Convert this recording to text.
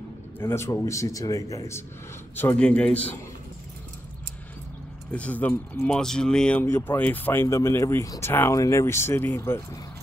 And that's what we see today, guys. So again, guys, this is the mausoleum. You'll probably find them in every town, in every city, but